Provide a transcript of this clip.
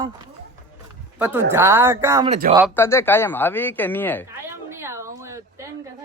પણ તું જા કા, હમણાં જવાબ તો દે, કાયમ આવી કે નહીં આવી? કાયમ નહીં આવે, હું તેમ કે.